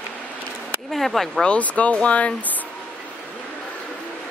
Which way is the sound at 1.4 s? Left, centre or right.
Left.